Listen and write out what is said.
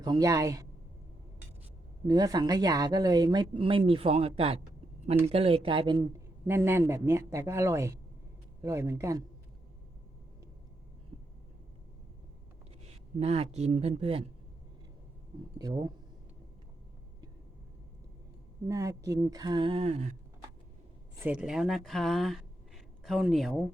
ของยาย เนื้อสังขยาก็เลยไม่มีฟองอากาศ มันก็เลยกลายเป็นแน่นๆแบบนี้แต่ก็อร่อย อร่อยเหมือนกัน น่ากินเพื่อนๆ เดี๋ยว น่ากินค่ะ เสร็จแล้วนะคะ ข้าวเหนียว